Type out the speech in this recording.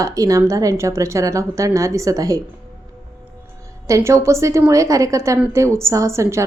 इनामदार यांच्या प्रचाराला होताना दिसत आहे. त्यांच्या उपस्थितीमुळे कार्यकर्त्यांमध्ये उत्साह संचार.